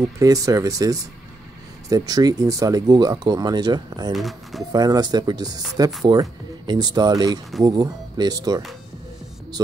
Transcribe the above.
Play Services. Step 3, install the Google Account Manager. And the final step, which is step 4, install the Google Play Store. So